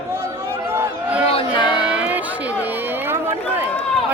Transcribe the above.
বল না। আমার মনে হয়।